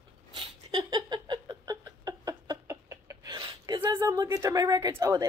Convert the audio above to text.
Because as I'm looking through my records, oh, they